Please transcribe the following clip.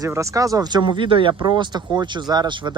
Розказував. В цьому відео я просто хочу зараз швиденько.